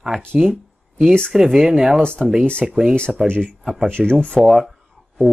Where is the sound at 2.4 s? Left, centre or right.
Centre.